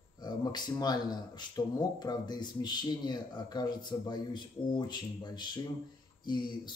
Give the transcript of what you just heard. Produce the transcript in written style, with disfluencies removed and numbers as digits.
Максимально, что мог, правда, и смещение окажется, боюсь, очень большим и